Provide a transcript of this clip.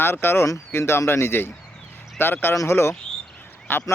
তার কারণ কিন্তু আমরা নিজেই। তার কারণ হলো আপনার।